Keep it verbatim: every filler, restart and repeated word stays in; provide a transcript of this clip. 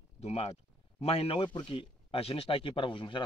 do mato. Mas não é porque a gente está aqui para vos mostrar.